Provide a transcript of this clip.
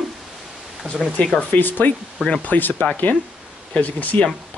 As we're going to take our faceplate, we're going to place it back in. As you can see, I'm